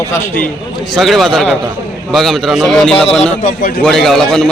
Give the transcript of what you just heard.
काष्टी. सगळे बाजार करता. बघा मित्रांनो, लोणीला पण, गोडेगावला पण.